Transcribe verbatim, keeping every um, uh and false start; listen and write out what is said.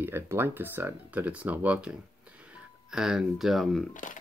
A blank cassette, that it's not working. And um,